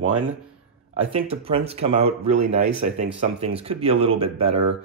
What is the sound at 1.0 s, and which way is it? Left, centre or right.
Speech, centre.